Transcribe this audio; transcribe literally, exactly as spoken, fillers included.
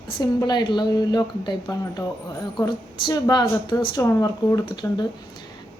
സിമ്പിളായിട്ടുള്ള ഒരു ലോക്കറ്റ് ടൈപ്പാണ് കേട്ടോ. കുറച്ച് ഭാഗത്ത് സ്റ്റോൺ വർക്ക് കൊടുത്തിട്ടുണ്ട്.